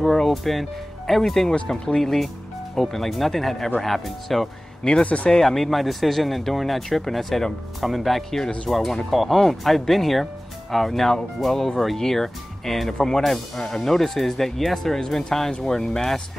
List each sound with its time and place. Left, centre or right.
0.3 s speech: centre
5.0 s speech: left
5.3 s speech: centre
5.7 s speech: centre